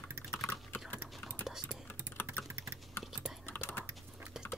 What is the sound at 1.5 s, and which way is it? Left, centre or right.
Whispering, centre.